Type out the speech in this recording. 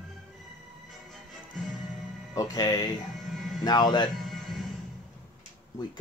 Okay, now that we